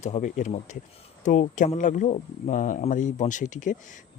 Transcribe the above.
হবে এর মধ্যে। তো কেমন লাগলো আমার এই বনসাইটিকে?